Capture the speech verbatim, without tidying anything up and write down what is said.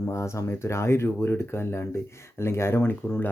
ആ സമയത്ത് ഒരു ആയിരം രൂപ പോലും എടുക്കാനില്ലാണ്ട്, അല്ലെങ്കിൽ അരമണിക്കൂറിനുള്ളിൽ.